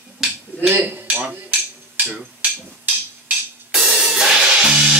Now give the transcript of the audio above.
One, two.